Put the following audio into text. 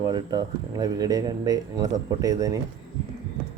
കേട്ടോ. ഞങ്ങളെ വീഡിയോ കണ്ട് ഞങ്ങളെ സപ്പോർട്ട് ചെയ്തതിന്.